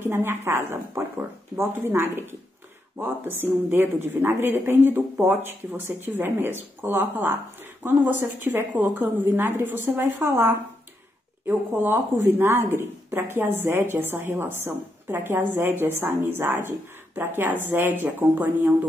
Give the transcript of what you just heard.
Aqui na minha casa, pode pôr, bota o vinagre aqui. Bota assim um dedo de vinagre, depende do pote que você tiver mesmo. Coloca lá. Quando você estiver colocando vinagre, você vai falar: eu coloco o vinagre para que azede essa relação, para que azede essa amizade, para que azede a companhia um do